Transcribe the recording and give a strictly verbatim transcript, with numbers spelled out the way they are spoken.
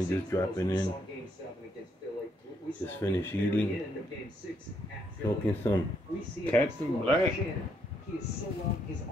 Just dropping in. Just finished eating. Smoking some Captain Black.